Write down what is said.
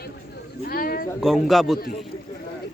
Gangabati.